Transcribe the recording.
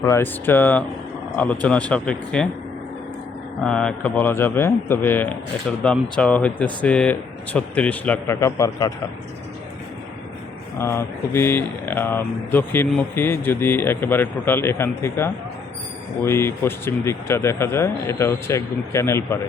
প্রাইসটা আলোচনা সাপেক্ষে একটা বলা যাবে, তবে এটার দাম চাওয়া হইতেছে 36 লাখ টাকা পার কাঠা। খুবই দক্ষিণমুখী, যদি একেবারে টোটাল এখান থেকে ওই পশ্চিম দিকটা দেখা যায়, এটা হচ্ছে একদম ক্যানেল পারে।